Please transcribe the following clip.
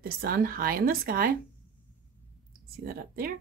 The sun high in the sky. See that up there?